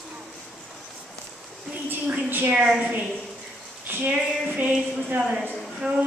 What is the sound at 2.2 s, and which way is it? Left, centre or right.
Speech, right.